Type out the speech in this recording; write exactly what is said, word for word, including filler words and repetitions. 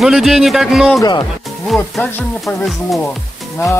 Но людей не так много. Вот, как же мне повезло. На